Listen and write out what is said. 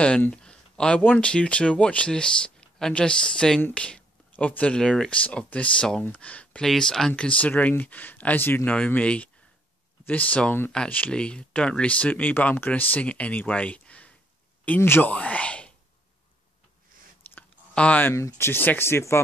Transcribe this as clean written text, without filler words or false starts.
And I want you to watch this and just think of the lyrics of this song, please. And considering, as you know me, this song actually don't really suit me, but I'm going to sing it anyway. Enjoy! I'm too sexy for